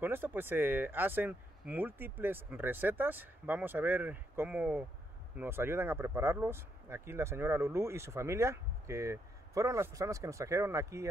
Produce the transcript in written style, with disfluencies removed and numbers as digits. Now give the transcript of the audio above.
Con esto pues se hacen múltiples recetas. Vamos a ver cómo nos ayudan a prepararlos. Aquí la señora Lulú y su familia, que fueron las personas que nos trajeron aquí.